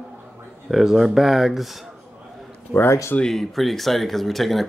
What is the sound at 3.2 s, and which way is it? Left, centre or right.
Speech, centre.